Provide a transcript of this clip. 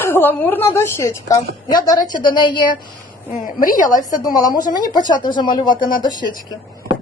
Гламурна дощечка. Я, до речі, до неї мріяла і все думала, може, мені почати вже малювати на дощечки.